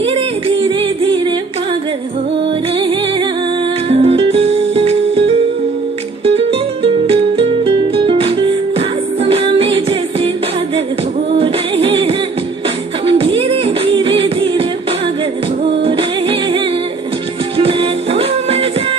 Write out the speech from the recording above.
धीरे धीरे धीरे पागल हो रहे हैं। आसमां में जैसे बादल हो रहे हैं, हम धीरे धीरे धीरे पागल हो रहे हैं। मैं तो मर।